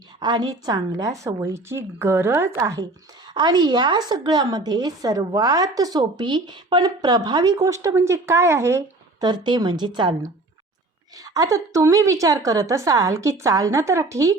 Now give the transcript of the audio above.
आणि चांगल्या सवयीची गरज आहे. आणि या सगळ्यामध्ये सर्वात सोपी पण प्रभावी गोष्ट म्हणजे काय आहे, तर ते म्हणजे चालणं. आता तुम्ही विचार करत असाल की चालणं तर ठीक.